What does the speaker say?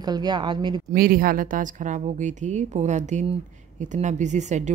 निकल गया। आज मेरी हालत आज ख़राब हो गई थी, पूरा दिन इतना बिजी शेड्यूल।